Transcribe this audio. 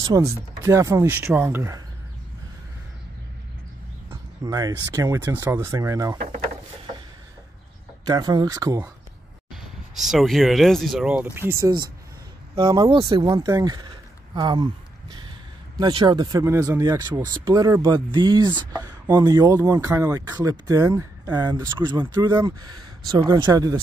This one's definitely stronger. Nice. Can't wait to install this thing right now. Definitely looks cool. So here it is. These are all the pieces. I will say one thing. Not sure how the fitment is on the actual splitter, but these on the old one kind of like clipped in and the screws went through them. So we're going to try to do the